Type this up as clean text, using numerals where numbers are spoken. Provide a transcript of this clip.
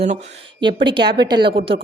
எப்படி கேபிட்டலில் கொடுத்துருக்கோம்.